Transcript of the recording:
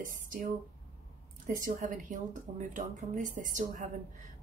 They still haven't healed or moved on from this. They still haven't